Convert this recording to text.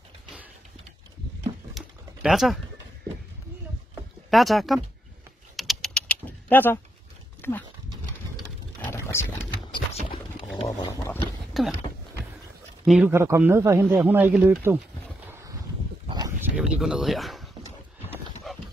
Bertha? Bertha, kom. Bertha, kom her. Ja, der er godt sker. Kom her. Nilo, kan du komme ned for hende der? Hun er ikke løbet, du. Så kan vi lige gå ned her.